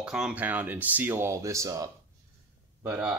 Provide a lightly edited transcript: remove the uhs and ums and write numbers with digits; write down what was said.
Compound and seal all this up. But